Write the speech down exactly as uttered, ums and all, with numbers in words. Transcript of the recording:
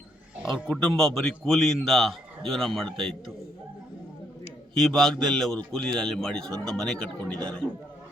ಅವ್ರ ಕುಟುಂಬ ಬರೀ ಕೂಲಿಯಿಂದ ಜೀವನ ಮಾಡ್ತಾ ಇತ್ತು. ಈ ಭಾಗದಲ್ಲಿ ಅವರು ಕೂಲಿ ನಾಲಿ ಮಾಡಿ ಸ್ವಂತ ಮನೆ ಕಟ್ಕೊಂಡಿದ್ದಾರೆ.